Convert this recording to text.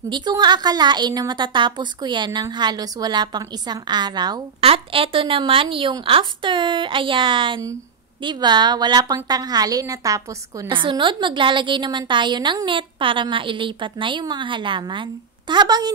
Hindi ko nga akalain na matatapos ko yan ng halos wala pang isang araw. At eto naman yung after. Ayan. Diba? Wala pang tanghali, natapos ko na. Kasunod, maglalagay naman tayo ng net para mailipat na yung mga halaman. Habang